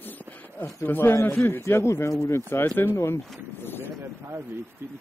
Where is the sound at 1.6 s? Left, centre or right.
Left.